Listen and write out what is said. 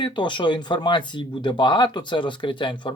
То що інформації буде багато, це розкриття інформації.